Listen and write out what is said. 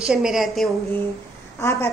में रहते होंगे, आप।